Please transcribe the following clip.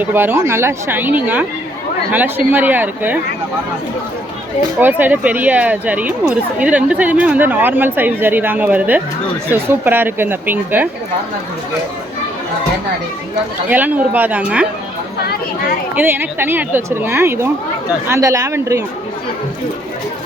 வரும். நல்லா ஷைனிங்காக, நல்லா ஷிம்மரியாக இருக்குது. ஒரு சைடு பெரிய ஜரியும், இது ரெண்டு சைடுமே வந்து நார்மல் சைஸ் ஜரி தாங்க வருது. ஸோ சூப்பராக இருக்குது இந்த பிங்க்கு. 700 ரூபா தாங்க. இது எனக்கு தனியாக எடுத்து வச்சுருங்க. இதுவும் அந்த லாவெண்டரையும்.